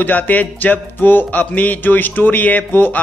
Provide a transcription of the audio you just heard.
जाते हैं जब वो अपनी जो स्टोरी है वो।